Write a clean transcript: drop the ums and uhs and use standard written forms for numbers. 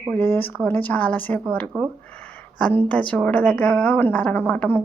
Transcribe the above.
పూజ చేసుకొని చాలాసేపు వరకు అంత చూడదగ్గగా ఉన్నారనమాట.